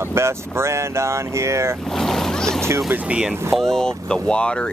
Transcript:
Best friend on here. The tube is being pulled. The water